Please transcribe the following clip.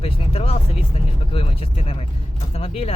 Безпечний інтервал — це відстань між боковими частинами автомобіля.